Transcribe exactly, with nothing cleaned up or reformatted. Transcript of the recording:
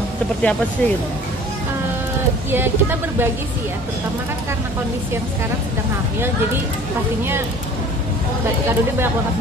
Seperti apa sih gitu? Uh, ya kita berbagi sih ya, terutama kan karena kondisi yang sekarang sedang hamil, jadi pastinya Kak Dude banyak banget.